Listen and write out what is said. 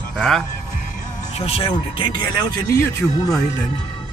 Ja. Så sagde hun, den kan jeg lave til 2900 et eller andet.